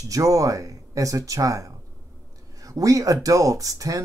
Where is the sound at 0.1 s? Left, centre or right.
Right.